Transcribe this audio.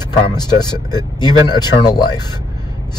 Promised us even eternal life.